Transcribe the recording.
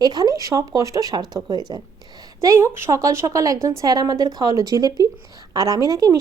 এখানেই সব কষ্ট সার্থক হয়ে যায়। যাই হোক, সকাল সকাল একজন স্যার আমাদের খাওয়ালো জিলেপি, আর আমি নাকি।